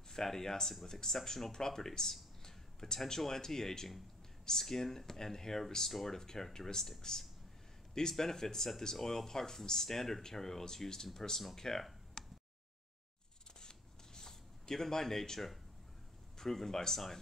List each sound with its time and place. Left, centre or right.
0.1 s speech: centre
11.5 s a sound: centre
13.6 s shuffling cards: centre
16.3 s speech: centre